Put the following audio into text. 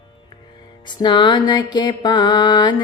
ಸ್ನಾನಕ್ಕೆ ಪಾನ.